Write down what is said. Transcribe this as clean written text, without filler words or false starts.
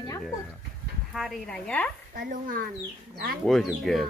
Hari Raya Galungan. Wih, jegég.